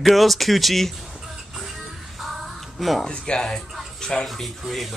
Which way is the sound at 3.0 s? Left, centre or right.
Centre.